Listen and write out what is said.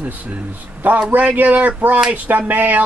This is the regular price to mail.